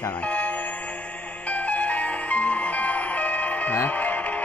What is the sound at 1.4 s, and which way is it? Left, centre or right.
Music, left.